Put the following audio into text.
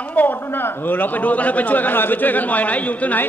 โบสถ์นู่นน่ะ เออเราไปดูกันนะไปช่วยกันหน่อยไปช่วยกันหน่อยไหนอยู่ที่ไหน